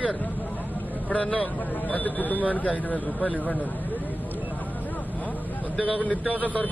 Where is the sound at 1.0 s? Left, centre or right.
Left.